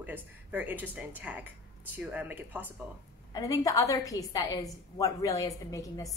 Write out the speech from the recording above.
Is very interested in tech to make it possible. And I think the other piece that is what really has been making this